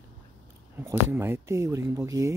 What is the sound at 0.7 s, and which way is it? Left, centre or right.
Speech, centre.